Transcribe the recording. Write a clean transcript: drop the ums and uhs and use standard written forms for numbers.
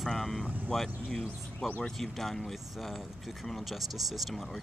From what work you've done with the criminal justice system, what work